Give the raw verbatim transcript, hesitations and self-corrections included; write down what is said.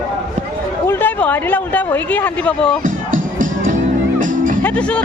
উল্টাই বহাই দিলে উল্টাই বহি কি শান্তি পাব? সেইটো।